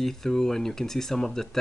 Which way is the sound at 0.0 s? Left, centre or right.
Centre.